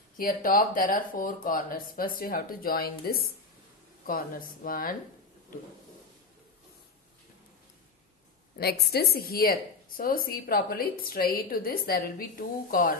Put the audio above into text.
Here top there are four corners. First you have to join this corners. 1, 2. Next is here. So see properly, straight to this there will be two corners.